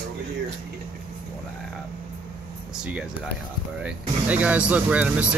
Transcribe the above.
Over here. Going to IHOP. We'll see you guys at IHOP, all right? Hey guys, look, we're at a Mr.